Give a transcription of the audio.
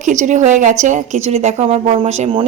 খিচুড়ি হয়ে গেছে। খিচুড়ি দেখো আমার বরমাসের মনে।